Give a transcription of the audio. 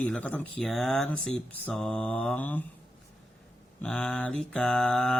แล้วก็ต้องเขียน 12 นาฬิกา